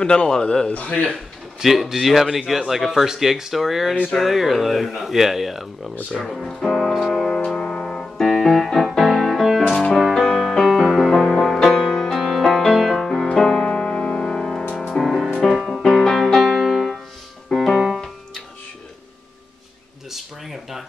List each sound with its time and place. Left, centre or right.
0.0 s speech: left
1.6 s speech: centre
6.9 s music: centre
7.3 s music: centre
14.8 s music: centre
15.5 s music: centre
17.5 s piano: centre
17.7 s piano: centre
20.1 s a sound: centre